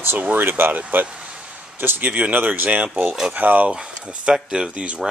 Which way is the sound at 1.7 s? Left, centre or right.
Right.